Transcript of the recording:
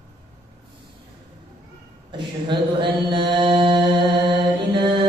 أشهد أن لا إله.